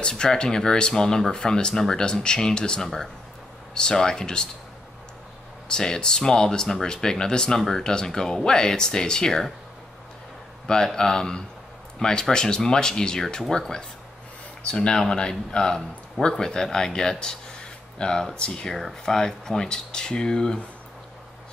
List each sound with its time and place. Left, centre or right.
0.1 s speech: centre
5.7 s speech: centre
10.7 s speech: centre